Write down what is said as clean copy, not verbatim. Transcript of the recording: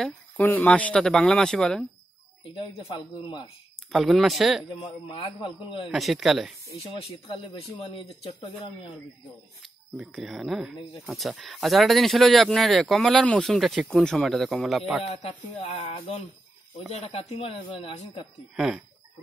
কোন মাসটাতে, বাংলা মাসই বলেন? এটা ওই যে ফাল্গুন মাস। ফাল্গুন মাসে, এই যে মাঘ ফাল্গুন। হ্যাঁ, শীতকালে। এই সময় শীতকালে বেশি মানে এই যে চট্টগ্রামে আমার বিক্রি করে। বিক্রি হয় না? আচ্ছা আচ্ছা, আরেকটা জিনিস হলো যে আপনার কমলার মৌসুমটা ঠিক কোন সময়টাতে কমলা পাক? কার্তিক আগন, ওই যে একটা কার্তিক মাস আছে, আশ্বিন কার্তিক। হ্যাঁ।